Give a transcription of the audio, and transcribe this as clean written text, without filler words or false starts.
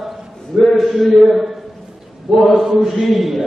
звершує богослужіння.